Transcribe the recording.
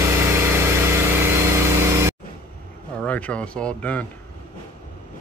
All right, y'all, it's all done.